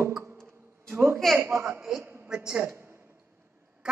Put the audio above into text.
Joke है वह एक मच्छर।